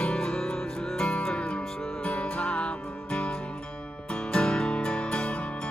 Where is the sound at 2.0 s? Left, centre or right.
Left.